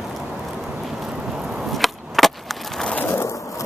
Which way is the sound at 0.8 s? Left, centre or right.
Centre.